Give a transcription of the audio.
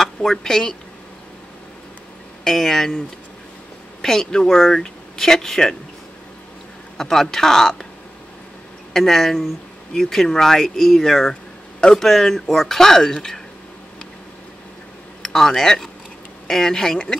Chalkboard paint and paint the word kitchen up on top, and then you can write either open or closed on it and hang it in the